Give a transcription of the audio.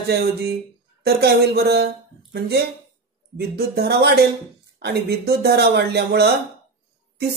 ऐवजी, तर काय होईल बरं? म्हणजे विद्युत धारा वाढेल आणि विद्युत धारा वाढल्यामुळं ती.